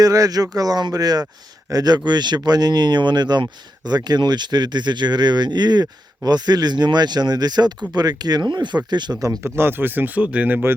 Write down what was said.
Реджо Каламбрія, дякуючи пані Ніні, вони там закинули 4 тисячі гривень. І Василь з Німеччини десятку перекинув. Ну і фактично там 15 800 і не.